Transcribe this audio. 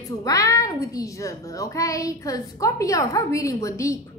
To rhyme with each other, okay? Because Scorpio, her reading was deep.